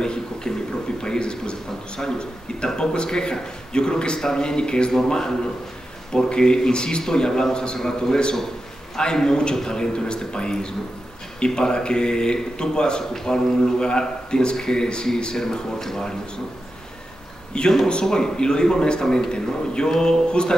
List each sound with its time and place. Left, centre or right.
0.0 s a sound: left
1.0 s a man's voice: left
13.1 s a man's voice: centre
17.5 s a man's voice: left